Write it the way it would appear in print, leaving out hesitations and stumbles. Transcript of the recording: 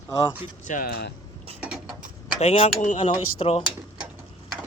Oh. Pizza. Pahinga kung ano, straw.